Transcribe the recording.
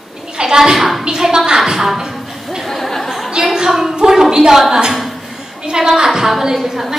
ไม่มีใครกล้าถาม มีใครบางอาจถามไหมคะ ยืมคำพูดของพี่ดอนมา มีใครบางอาจถามอะไรไหมคะ